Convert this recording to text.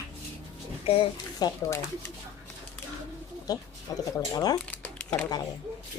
Ke set 2. Okey, nanti saya tunjukkan ya. Sebentar lagi.